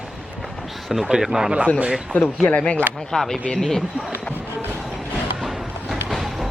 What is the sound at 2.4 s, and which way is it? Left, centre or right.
Speech, left.